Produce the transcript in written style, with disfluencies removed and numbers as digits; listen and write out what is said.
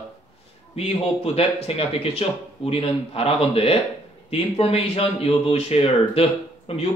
We hope that 생략됐겠죠? 우리는 바라건대 the information you've shared. 그럼 you've